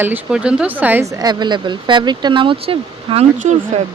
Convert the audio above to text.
পর্যন্ত size available. ফ্যাব্রিকটার নাম হচ্ছে ভাঙচুর।